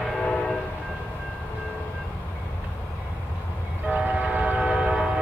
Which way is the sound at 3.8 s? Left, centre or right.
Right.